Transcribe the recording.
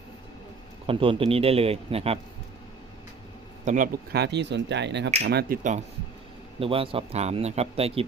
Control ตัวนี้ได้เลยนะครับ สำหรับลูกค้าที่สนใจนะครับ สามารถติดต่อ หรือว่าสอบถามนะครับใต้คลิป.